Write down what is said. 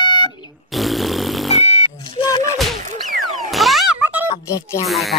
अब देखते हैं हमारे।